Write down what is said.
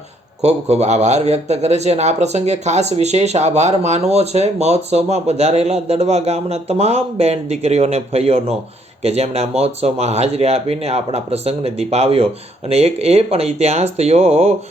ખૂબ ખૂબ આભાર વ્યક્ત કરે છે. અને આ પ્રસંગે ખાસ વિશેષ આભાર માનવો છે મહોત્સવમાં પધારેલા દડવા ગામના તમામ બેન દીકરીઓને, ફઈઓનો, કે જેમણે આ મહોત્સવમાં હાજરી આપીને આપણા પ્રસંગને દીપાવ્યો. અને એક એ પણ ઇતિહાસ થયો.